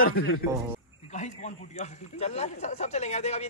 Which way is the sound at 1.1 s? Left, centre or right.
Left.